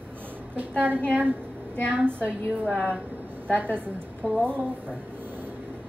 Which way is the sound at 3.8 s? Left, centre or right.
Right.